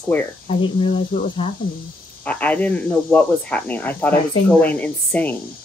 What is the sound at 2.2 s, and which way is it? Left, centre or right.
Speech, centre.